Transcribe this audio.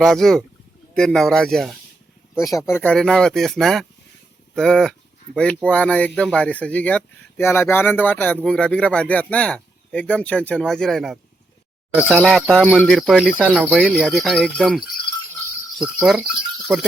राजू ते नवराजा तशा प्रकारे नाव तेच ना. तर बैल पोहाना एकदम भारी सजी घ्यात, त्याला बी आनंद वाटायत, गुंगरा बिंगरा बांध्यात ना, एकदम छान छान वाजी राहणार. तर चला आता मंदिर पहिली चाल ना बैल या देखा एकदम सुपर. पण.